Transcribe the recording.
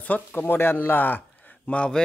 Xuất có model là MV.